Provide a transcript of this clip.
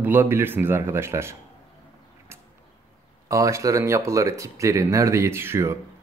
Bulabilirsiniz arkadaşlar. Ağaçların yapıları, tipleri, nerede yetişiyor?